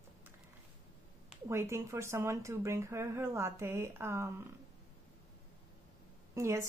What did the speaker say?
Waiting for someone to bring her her latte. Yes,